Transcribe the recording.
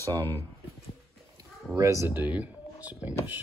Some residue. See if I can.